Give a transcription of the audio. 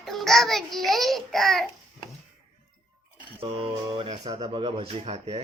तो न्यासा आता बघा भजी खाते आहे.